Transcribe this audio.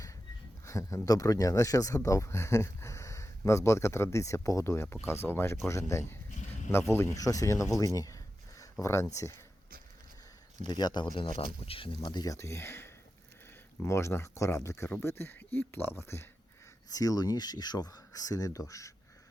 Доброго дня, знаєш, я згадав. У нас була така традиція, погоду я показував майже кожен день. На Волині. Що сьогодні на Волині? Вранці. 9 година ранку, чи ще нема дев'ятої. Можна кораблики робити і плавати. Цілу ніч ішов сильний дощ.